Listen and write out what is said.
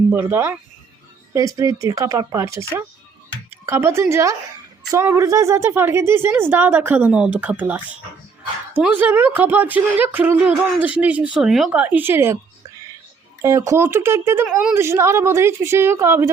Burada. Baseplate değil, kapak parçası. Kapatınca sonra burada zaten fark ettiyseniz daha da kalın oldu kapılar. Bunun sebebi kapı açılınca kırılıyordu. Onun dışında hiçbir sorun yok. İçeriye koltuk ekledim. Onun dışında arabada hiçbir şey yok abi.